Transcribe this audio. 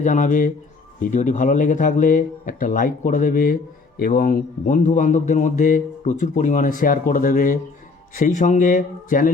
জানাবে। ভিডিওটি ভালো লেগে থাকলে একটা লাইক করে দেবে এবং বন্ধু বান্ধবদের মধ্যে প্রচুর পরিমাণে শেয়ার করে দেবে। সেই সঙ্গে চ্যানেল।